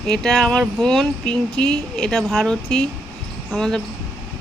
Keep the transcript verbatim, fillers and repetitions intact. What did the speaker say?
এটা আমার বোন পিঙ্কি, এটা ভারতী, আমাদের।